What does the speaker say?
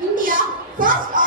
India, first.